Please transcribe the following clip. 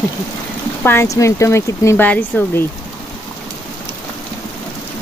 5 मिनटों में कितनी बारिश हो गई।